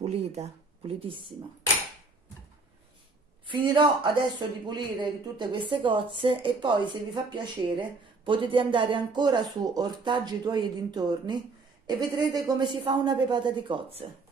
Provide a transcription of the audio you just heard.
Pulita, pulitissima. Finirò adesso di pulire tutte queste cozze e poi, se vi fa piacere, potete andare ancora su Ortaggi tuoi e dintorni e vedrete come si fa una pepata di cozze.